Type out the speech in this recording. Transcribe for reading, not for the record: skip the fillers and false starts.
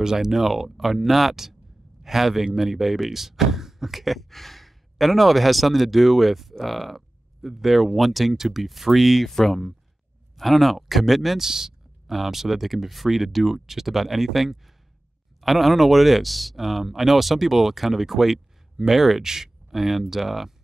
I know are not having many babies. Okay. I don't know if it has something to do with their wanting to be free from, I don't know, commitments, so that they can be free to do just about anything. I don't know what it is. I know some people kind of equate marriage and